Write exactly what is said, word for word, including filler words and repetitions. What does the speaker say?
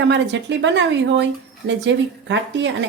તમારે જેટલી બનાવવી હોય અને જેવી ઘાટી અને